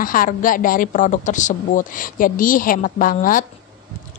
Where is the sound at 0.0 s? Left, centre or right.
Left.